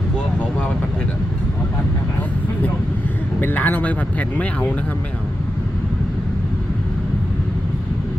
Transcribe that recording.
กลัวเขาพาไปปัดเผ็ดอ่ะ เป็นร้านเอาไปผัดแผ่นไม่เอานะครับ ไม่เอา